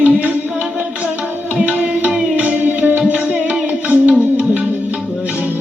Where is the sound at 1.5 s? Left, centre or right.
Right.